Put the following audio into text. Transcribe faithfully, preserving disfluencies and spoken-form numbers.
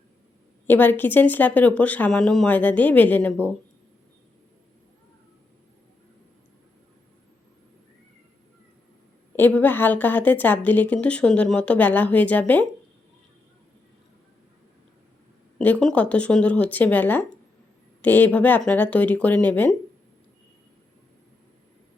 এবার কিচেন স্ল্যাবের ওপর সামান্য ময়দা দিয়ে বেলে নেব। এভাবে হালকা হাতে চাপ দিলে কিন্তু সুন্দর মতো বেলা হয়ে যাবে। দেখুন কত সুন্দর হচ্ছে বেলা। তো এইভাবে আপনারা তৈরি করে নেবেন।